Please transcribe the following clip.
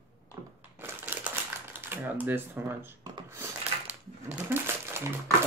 I got this too much. Okay.